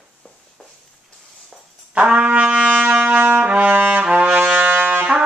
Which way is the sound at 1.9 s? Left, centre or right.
Right.